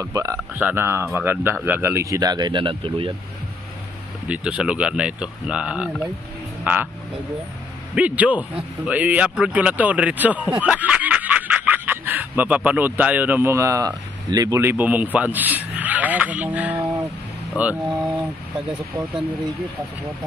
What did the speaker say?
Sana maganda, gagaling si Dagay na ng tuluyan dito sa lugar na ito na Ano yan, live? Ha? Live yan? Video. I-upload ko na to diretso. Mapapanood tayo ng mga libo-libo mong fans. Sa mga Oh. mga taga-suporta ni Ricky, pasuporta.